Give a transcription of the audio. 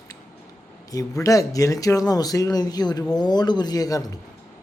ഇവിടെ ജനിച്ചു വളർന്ന മുസ്ലിങ്ങൾ എനിക്ക് ഒരുപാട് പരിചയക്കാരുണ്ട്.